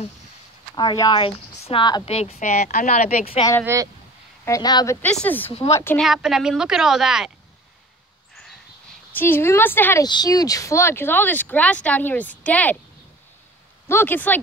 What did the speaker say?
Our yard. It's not a big fan. I'm not a big fan of it right now, but this is what can happen. I mean, look at all that. Jeez, we must have had a huge flood because all this grass down here is dead. Look, it's like